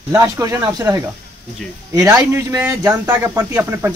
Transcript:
Last question आपसे रहेगा जी। एराई news में जनता के प्रति अपने।